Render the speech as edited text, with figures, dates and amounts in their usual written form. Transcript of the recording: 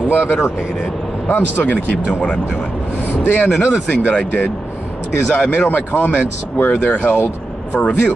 Love it or hate it, I'm still going to keep doing what I'm doing. And another thing that I did is I made all my comments where they're held for review.